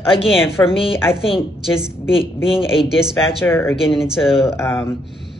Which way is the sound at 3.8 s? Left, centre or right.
Centre.